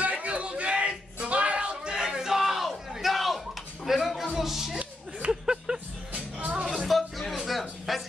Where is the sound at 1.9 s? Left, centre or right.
Centre.